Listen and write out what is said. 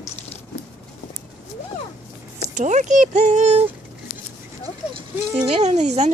Storky poo. Okay. He went on, he's under.